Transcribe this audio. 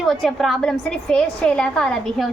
వచ్చే ప్రాబ్లమ్స్ని ఫేస్ చేయలేక అలా బిహేవ్.